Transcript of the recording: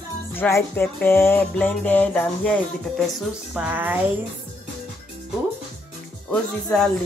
Dried pepper blended, and here is the pepper soup spice. Ooh, Uziza.